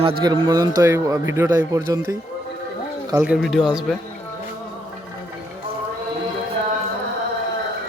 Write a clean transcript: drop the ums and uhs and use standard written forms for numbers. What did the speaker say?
আজকের পর্যন্ত এই ভিডিওটা এই পর্যন্তই, কালকের ভিডিও আসবে।